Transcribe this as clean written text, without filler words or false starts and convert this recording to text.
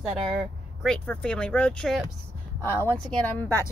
That are great for family road trips. Once again, I'm about to